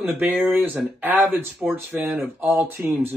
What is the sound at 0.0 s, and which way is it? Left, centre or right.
Speech, right.